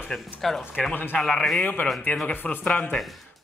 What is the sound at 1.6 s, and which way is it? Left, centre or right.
Speech, left.